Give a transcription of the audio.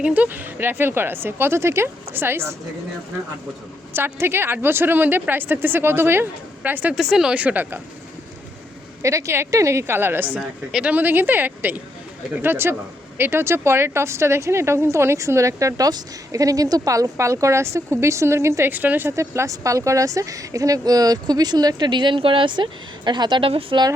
কিন্তু র্যাফেল করা আছে। কত থেকে সাইজ? 4 থেকে নিয়ে আপনার 8 বছর। 4 থেকে 8 বছরের মধ্যে। প্রাইস থাকতেছে কত ভাইয়া? প্রাইস থাকতেছে 900 টাকা। এটা কি একটাই নাকি কালার আছে? না, একটাই। এটার মধ্যে কিন্তু একটাই। এটা হচ্ছে পরের টপসটা দেখেন, এটাও কিন্তু অনেক সুন্দর একটা টপস। এখানে কিন্তু পাল পাল করা আছে, খুবই সুন্দর কিন্তু এক্সটার্নের সাথে প্লাস পাল করা আছে। এখানে খুবই সুন্দর একটা ডিজাইন করা আছে। আর হাতাটা ফ্লাওয়ার।